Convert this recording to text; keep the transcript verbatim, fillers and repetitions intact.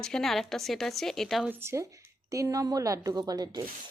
মাঝখানে আরেকটা সেট আছে, এটা হচ্ছে তিন নম্বর লাড্ডু গোপালের ড্রেস।